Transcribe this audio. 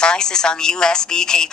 Devices on USB cable.